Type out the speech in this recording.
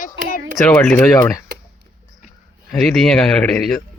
ચલો વાટ લીધો જો આપણે. રીત અહીંયા કાંઈક રખડે જો.